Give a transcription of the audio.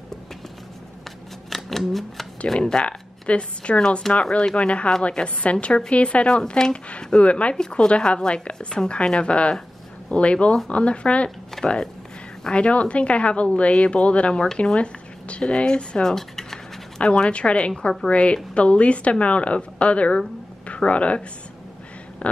And doing that. This journal's not really going to have like a centerpiece, I don't think. Ooh, it might be cool to have like some kind of a label on the front, but I don't think I have a label that I'm working with today, so I want to try to incorporate the least amount of other products.